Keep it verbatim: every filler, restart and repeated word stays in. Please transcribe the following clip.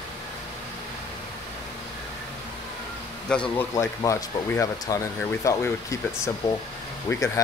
Doesn't look like much, but we have a ton in here. We thought we would keep it simple. We could have